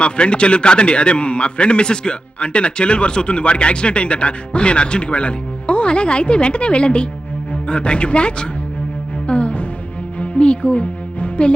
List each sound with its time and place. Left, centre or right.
0.0 s a man's voice: left
9.2 s music: left